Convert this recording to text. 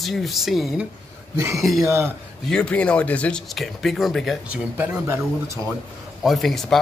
You've seen, the European eyed lizard is getting bigger and bigger. It's doing better and better all the time. I think it's about